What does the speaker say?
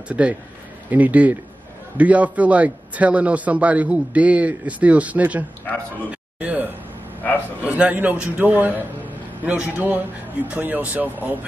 Today, and he did it. Do y'all feel like telling on somebody who dead is still snitching? Absolutely. Yeah. Absolutely. Because now you know what you're doing. You know what you're doing? You putting yourself on.